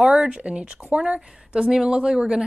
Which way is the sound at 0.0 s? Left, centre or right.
Centre.